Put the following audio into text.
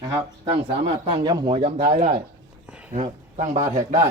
นะครับ ตั้งสามารถตั้งย้ำหัวย้ำท้ายได้ นะครับ ตั้ง bar track ได้